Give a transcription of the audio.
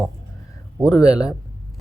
ஒருவேளை.